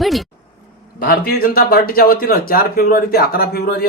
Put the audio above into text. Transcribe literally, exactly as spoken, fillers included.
भारतीय जनता पार्टीच्या वतीनं चार फेब्रुवारी ते अकरा फेब्रुवारी.